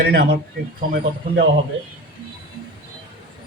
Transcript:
জানি না আমার সময় কতক্ষণ দেওয়া হবে।